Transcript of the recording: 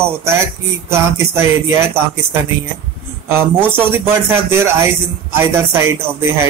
होता है कि कहाँ किसका एरिया है, कहाँ किसका नहीं है। Most of the birds have their eyes in either side of the head.